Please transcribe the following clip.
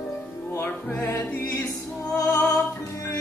Your bread is soft.